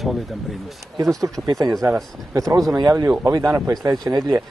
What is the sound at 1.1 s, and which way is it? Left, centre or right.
Speech, right.